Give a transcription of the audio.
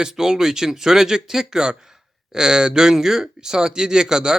Dolduğu için sönecek, tekrar döngü saat 7'ye kadar.